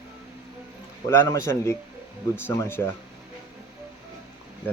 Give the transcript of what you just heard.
Wala naman siyang leak. Goods naman siya.